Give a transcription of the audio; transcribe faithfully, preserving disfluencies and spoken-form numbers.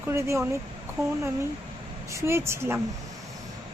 করে দিয়ে অনেকক্ষণ আমি শুয়েছিলাম।